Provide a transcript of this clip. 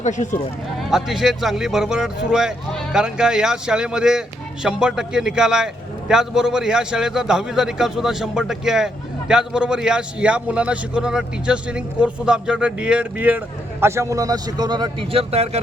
कशी सुरू आहे? अतिशय चांगली भरभराट सुरू आहे, कारण का या शाळेमध्ये 100% निकाल आहे. त्याचबरोबर ह्या शाळेचा दहावीचा निकालसुद्धा 100% आहे. त्याचबरोबर या मुलांना शिकवणारा टीचर्स ट्रेनिंग कोर्ससुद्धा आमच्याकडे D.Ed, B.Ed अशा मुलांना शिकवणारा टीचर तयार.